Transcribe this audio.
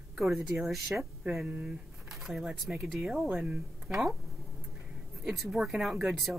Go to the dealership and play Let's Make a Deal, and, well, it's working out good so